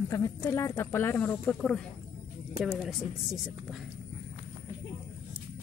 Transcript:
Kami tuh lari, tappa lari maloppo kuro. Coba gare siseppa.